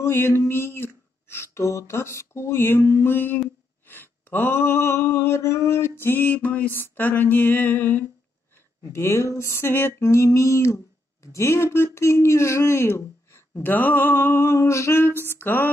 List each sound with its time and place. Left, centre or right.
0.0 s speech: left
3.8 s a sound: left
8.9 s speech: left